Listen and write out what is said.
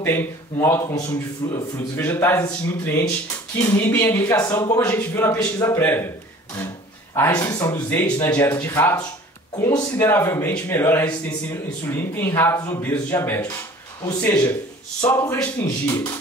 Tem um alto consumo de frutos e vegetais, esses nutrientes que inibem a glicação, como a gente viu na pesquisa prévia, né? A restrição dos AGEs na dieta de ratos consideravelmente melhora a resistência insulínica em ratos obesos diabéticos. Ou seja, só por restringir